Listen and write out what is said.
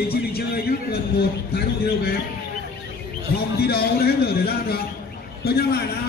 Chi mình chơi nhé, lần 1 thái độ thi đấu kém. Vòng thi đấu đã hết nửa thời gian rồi ạ. Tôi nhắc lại là.